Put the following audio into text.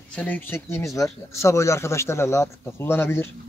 Sele yüksekliğimiz var. Kısa boylu arkadaşlarla rahatlıkla kullanabilir.